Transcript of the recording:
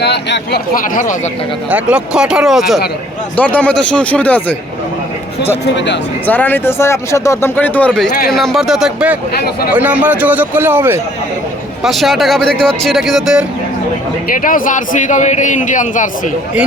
1,18,000 টাকা দাম। 1,18,000। দরদাম হয়তো সুযোগ সুবিধা আছে। সুযোগ সুবিধা আছে। যারা নিতে চায় আপনার সাথে দরদাম করে নিতে পারবে। স্ক্রিন নাম্বার দেওয়া থাকবে, ওই নাম্বারে যোগাযোগ করলে হবে। 508 টাকা আপনি দেখতে পাচ্ছি, এটা কি জাতের? এটাও জার্সি, তবে এটা ইন্ডিয়ান জার্সি।